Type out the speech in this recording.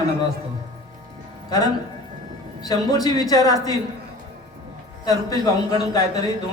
म्हणालो असतो, कारण शंभूचे विचार असतील तर रुपेश भाऊंकडून काहीतरी दोन.